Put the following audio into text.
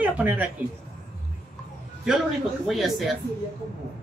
Voy a poner aquí. Yo lo único que voy a hacer.